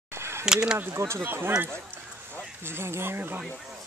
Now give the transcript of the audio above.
You're gonna have to go to the corner. You can't get everybody.